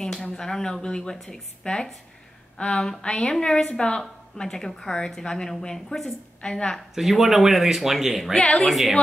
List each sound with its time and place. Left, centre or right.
0.0 s a woman's voice: centre
4.4 s a woman's voice: centre
7.0 s speech: centre